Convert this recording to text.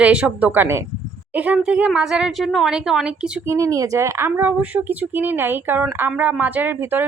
এইসব দোকানে। এখান থেকে মাজারের জন্য অনেকে অনেক কিছু কিনে নিয়ে যায়। আমরা অবশ্য কিছু কিনি নাই, কারণ আমরা মাজারের ভিতরে।